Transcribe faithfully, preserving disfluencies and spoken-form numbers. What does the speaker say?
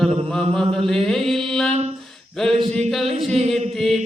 ಧರ್ಮ ಮೊದಲೇ ಇಲ್ಲ, ಗಳಿಸಿ ಗಳಿಸಿ ಇಟ್ಟಿ.